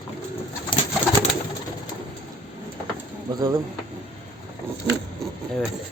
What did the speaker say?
Bakalım. Evet.